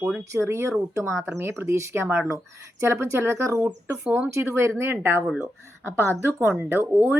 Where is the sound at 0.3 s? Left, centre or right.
Right.